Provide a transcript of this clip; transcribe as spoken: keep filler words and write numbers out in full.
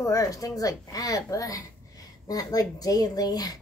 Or things like that, but not like daily.